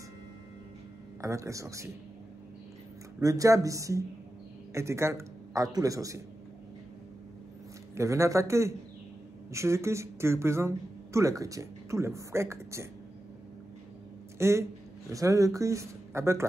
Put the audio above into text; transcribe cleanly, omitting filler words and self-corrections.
Avec les sorciers. Le diable ici est égal à tous les sorciers. Il est venu attaquer Jésus-Christ qui représente tous les chrétiens, tous les vrais chrétiens. Et le Seigneur Jésus-Christ, avec la